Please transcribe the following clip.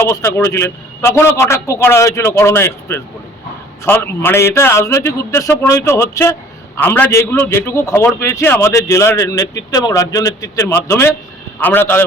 ব্যবস্থা করেছিলেন, তখনও কটাক্ষ করা হয়েছিল করোনা এক্সপ্রেস বলে। মানে এটা রাজনৈতিক উদ্দেশ্য প্রণোদিত হচ্ছে। আমরা যেটুকু খবর পেয়েছি আমাদের জেলার নেতৃত্ব এবং রাজ্য নেতৃত্বের মাধ্যমে আমরা তাদের।